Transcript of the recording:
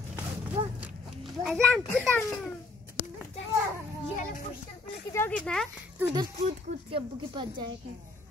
ये वाले पोस्टर पे लेके जाओगे ना तो उधर कूद कूद के अब्बू के पास जाएगी।